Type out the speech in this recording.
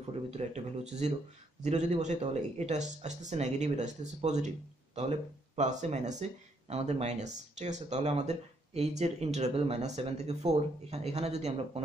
4-এর ভিতরে একটা ভ্যালু হচ্ছে 0। 0 যদি বসাই তাহলে এটা আসতেছে নেগেটিভ, এটা আসতেছে পজিটিভ, তাহলে প্লাসে মাইনাসে আমাদের মাইনাস, ঠিক আছে? তাহলে আমাদের এইচের ইন্টারভেল -7 থেকে 4। এখানে যদি আমরা কোনো